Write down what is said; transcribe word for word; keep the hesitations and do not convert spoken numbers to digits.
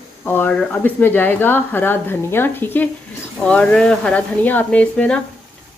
और अब इसमें जाएगा हरा धनिया, ठीक है। और हरा धनिया आपने इसमें ना।